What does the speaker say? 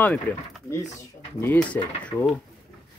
Nome, primo? Nícia. Nícia, show.